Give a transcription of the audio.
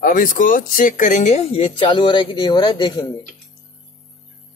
अब इसको चेक करेंगे ये चालू हो रहा है कि नहीं हो रहा है, देखेंगे।